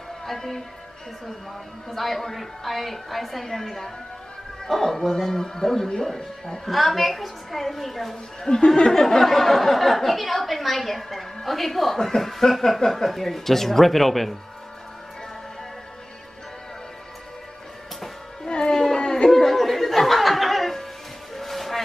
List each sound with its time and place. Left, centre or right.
0.3 s speech: centre
1.9 s speech: centre
6.6 s speech: centre
8.4 s speech: centre
8.9 s speech: centre
18.7 s a sound: centre
18.9 s a sound: left
19.3 s music: centre
21.4 s a sound: centre